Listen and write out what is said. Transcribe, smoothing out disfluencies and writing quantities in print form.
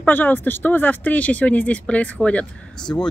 Пожалуйста, что за встреча сегодня здесь происходит? Сегодня.